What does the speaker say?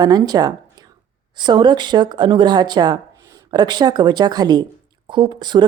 संरक्षक अनुग्रहाच्या रक्षाकवचाखाली खूप.